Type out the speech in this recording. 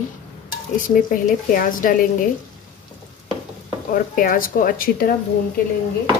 इसमें पहले प्याज डालेंगे और प्याज को अच्छी तरह भून के लेंगे।